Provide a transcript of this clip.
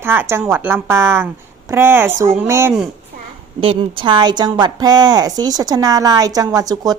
ทะจังหวัดลำปาง แพร่สูงเม่น เด่นชัยจังหวัดแพร่ศรีสัชนาลัยจังหวัดสุโข